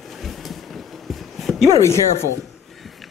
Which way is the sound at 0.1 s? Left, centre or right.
Centre.